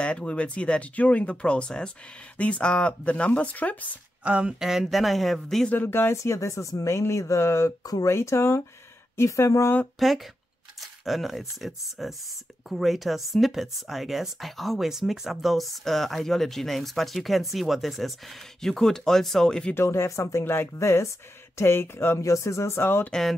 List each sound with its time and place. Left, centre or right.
0.0 s speech: centre
4.2 s speech: centre
5.7 s speech: left
9.9 s speech: centre
19.7 s speech: left